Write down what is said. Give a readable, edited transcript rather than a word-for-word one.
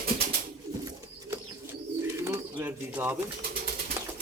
Şunu verdiydi abi.